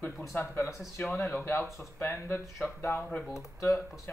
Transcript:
Qui il pulsante per la sessione, logout, suspended, shutdown, reboot. Possiamo